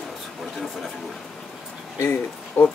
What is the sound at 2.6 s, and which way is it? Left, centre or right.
Speech, left.